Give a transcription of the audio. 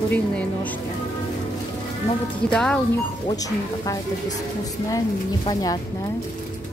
Куриные ножки. Но вот еда у них очень какая-то безвкусная, непонятная.